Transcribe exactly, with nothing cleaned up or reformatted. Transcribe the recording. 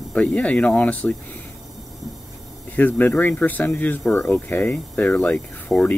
But yeah, you know, honestly, his mid-range percentages were okay. They're like forty.